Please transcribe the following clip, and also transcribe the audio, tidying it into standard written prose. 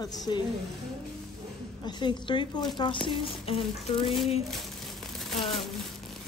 Let's see. I think 3 pulikasis and 3.